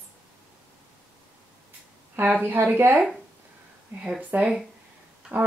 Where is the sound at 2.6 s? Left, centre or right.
Right.